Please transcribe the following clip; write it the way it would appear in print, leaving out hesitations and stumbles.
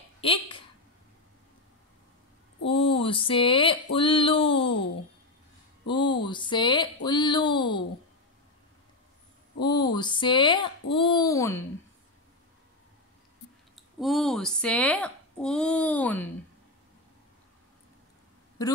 इक। ऊ से उल्लू, ऊ से उल्लू। ऊ से ऊन, ऊ से ऊन।